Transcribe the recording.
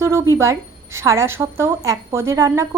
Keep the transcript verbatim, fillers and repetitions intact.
রবিবার সারা সপ্তাহ এক পদে রান্না।